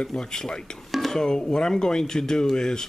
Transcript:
It looks like. So what I'm going to do is